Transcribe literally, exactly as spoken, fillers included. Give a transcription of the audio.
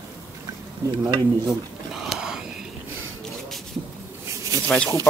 Niek na ni zom. Met mijn schoen.